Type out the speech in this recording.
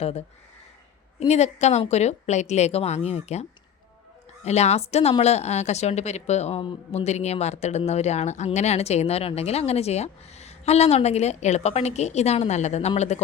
അത്. ഇനി ഇതൊക്കെ നമുക്കൊരു പ്ലേറ്റിലേക്ക് വാങ്ങി വയ്ക്കാം. ലാസ്റ്റ് നമ്മൾ കശുവണ്ടി പരിപ്പ് മുന്തിരിങ്ങയും വറുത്തിടുന്നവരാണ്, അങ്ങനെയാണ് ചെയ്യുന്നവരുണ്ടെങ്കിൽ അങ്ങനെ ചെയ്യാം. അല്ലാന്നുണ്ടെങ്കിൽ എളുപ്പപ്പണിക്ക് ഇതാണ് നല്ലത്. നമ്മളിത്.